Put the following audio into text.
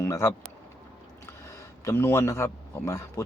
นะครับ จำนวนนะครับออกมาพุท